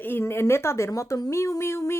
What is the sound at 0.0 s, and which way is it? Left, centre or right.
Speech, left.